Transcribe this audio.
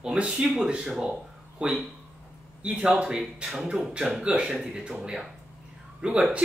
我们虚步的时候，会一条腿承重整个身体的重量。如果这